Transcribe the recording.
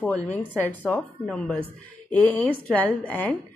Following sets of numbers. A is 12 and